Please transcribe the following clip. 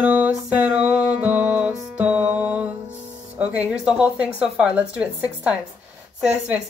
0, 0, 2, 2. Okay, here's the whole thing so far. Let's do it 6 times. Seis veces.